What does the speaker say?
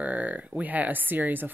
We had a series of